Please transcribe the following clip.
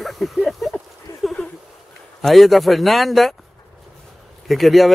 Ahí está Fernanda, que quería ver.